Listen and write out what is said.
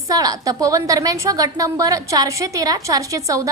तपोवन दरम्यानच्या गट नंबर 413, 414.